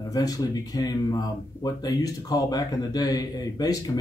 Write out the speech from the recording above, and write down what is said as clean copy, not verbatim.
And eventually became what they used to call back in the day a base commander.